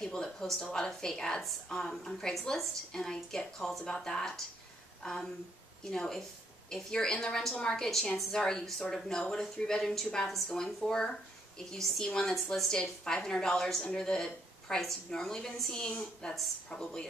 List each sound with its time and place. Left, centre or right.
0.0 s a woman's voice: centre